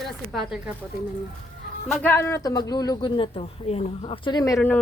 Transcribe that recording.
Si Buttercup, o, tingnan niyo. Mag-ano na to, maglulugod na to. Ayan o. Actually, meron ng